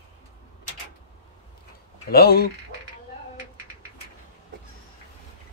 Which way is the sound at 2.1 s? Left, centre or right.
Left.